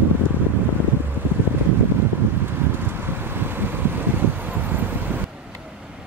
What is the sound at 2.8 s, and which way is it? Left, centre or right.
Vehicle, right.